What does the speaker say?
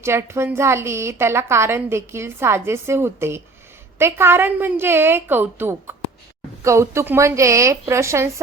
आठवण झाली त्याला कारण देखील साजेसे होते. ते कारण म्हणजे कौतुक. कौतुक म्हणजे प्रशंसा.